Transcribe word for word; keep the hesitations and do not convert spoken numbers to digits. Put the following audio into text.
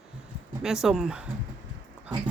แม่สม